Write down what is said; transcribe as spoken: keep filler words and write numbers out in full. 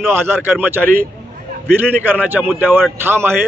हजार कर्मचारी विलिनीकरणाच्या मुद्द्यावर ठाम आहे.